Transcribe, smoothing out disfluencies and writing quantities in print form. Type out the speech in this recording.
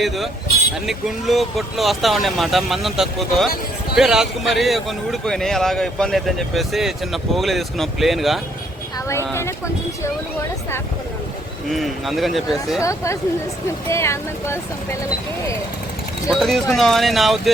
లేదు, అన్ని గుండ్లు బొట్లు వస్తా ఉన్నాయి అన్నమాట, మందం తక్కువతో. ఇప్పుడే రాజకుమారి కొన్ని ఊడిపోయినాయి, అలాగ ఇబ్బంది అవుతుందని చెప్పేసి చిన్న పోగులే తీసుకున్నాం ప్లేన్ గా. అవైతేనే కొంచెం చెవులు కూడా సాకుని ఉంటాయి. అందుకని చెప్పేసి షో కోసం చూసుకుంటే అందం కోసం పిల్లలకి బుట్ట తీసుకుందామని నా ఉద్దేశం.